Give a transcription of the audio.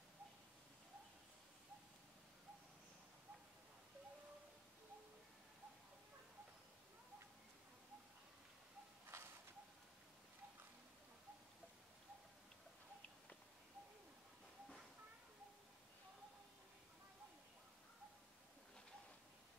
(no speech)